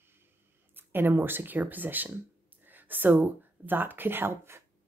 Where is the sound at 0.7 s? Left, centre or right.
Right.